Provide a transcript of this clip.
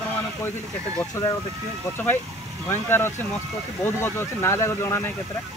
ଆପଣମାନଙ୍କୁ କହିଥିଲି କେତେ ଗଛ ଯାକ ଦେଖିବେ। ଗଛ ଭାଇ ଭୟଙ୍କର ଅଛି, ମସ୍ତ ଅଛି, ବହୁତ ଗଛ ଅଛି, ନା ଯାକ ଜଣା ନାହିଁ କେତେଟା।